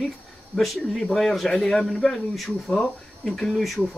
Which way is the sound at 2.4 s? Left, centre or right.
Centre.